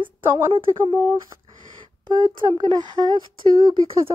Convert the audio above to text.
Don't want to take them off, but I'm gonna have to because